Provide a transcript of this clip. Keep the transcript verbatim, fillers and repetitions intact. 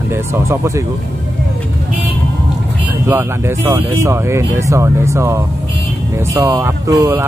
Deso. Sopo sih iku? Lon, lan deso, deso, eh deso, deso. Deso Abdul.